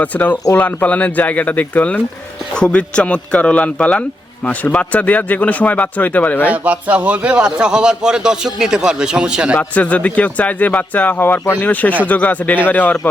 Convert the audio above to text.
পাচ্ছেন ওলান পালানের জায়গাটা দেখতে পারলেন, খুবই চমৎকার ওলান পালান। মাশাআল্লাহ, বাচ্চা দেওয়ার যে কোনো সময় বাচ্চা হইতে পারে ভাই। হ্যাঁ, বাচ্চা হবে, বাচ্চা হওয়ার পরে দর্শক নিতে পারবে, সমস্যা নাই। বাচ্চা যদি কেউ চায় যে বাচ্চা হওয়ার পর নিবে, সেই সুযোগ আছে ডেলিভারি হওয়ার পর।